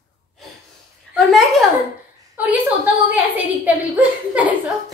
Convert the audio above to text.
और मैं क्या हूँ? और ये सोता हुआ भी ऐसे ही दिखता है बिल्कुल ऐसा।